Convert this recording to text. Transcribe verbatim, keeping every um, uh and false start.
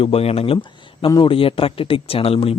உபகரணங்களும் நம்மளுடைய Tractor Tech channel மூலியமாக.